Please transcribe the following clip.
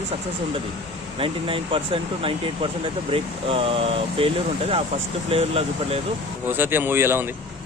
Success ఉంటుంది. 99%, 98% అయితే break failure ఉంటుంది. ఆ ఫస్ట్ ఫెయిల్యూర్లో చూపలేదు. ఓ సత్య మూవీ ఎలా ఉంది?